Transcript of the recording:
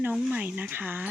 น้องใหม่นะคะ